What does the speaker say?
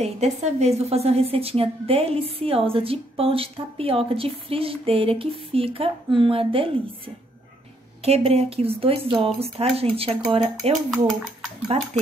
Dessa vez vou fazer uma receitinha deliciosa de pão de tapioca de frigideira que fica uma delícia. Quebrei aqui os dois ovos, tá, gente? Agora eu vou bater.